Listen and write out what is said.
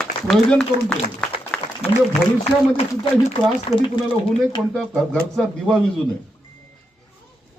प्रयोजन करून ठेवलं. म्हणजे भविष्यामध्ये सुद्धा ही त्रास कधी कुणाला होऊ नये, कोणत्या घरचा दिवा विझू नये.